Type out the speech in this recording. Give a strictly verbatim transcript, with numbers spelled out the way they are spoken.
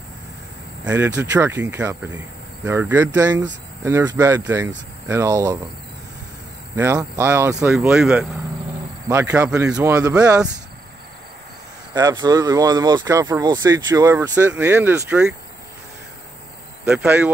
And it's a trucking company. There are good things and there's bad things in all of them. Now, I honestly believe that my company's one of the best. Absolutely one of the most comfortable seats you'll ever sit in the industry. They pay well.